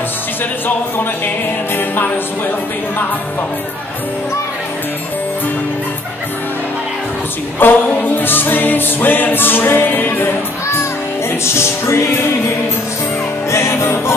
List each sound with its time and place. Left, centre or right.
7.5 s music: left
11.4 s speech: left
13.5 s speech: left